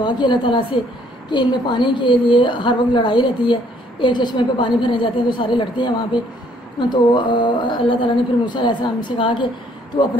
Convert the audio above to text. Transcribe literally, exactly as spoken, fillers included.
की अल्लाह ताला से कि इनमें पानी के लिए हर वक्त लड़ाई रहती है, एक चश्मे पे पानी भरने जाते हैं तो सारे लड़ते हैं वहाँ पे। तो अल्लाह ताला ने फिर मूसा अलैहिस्सलाम से कहा कि तू अपना।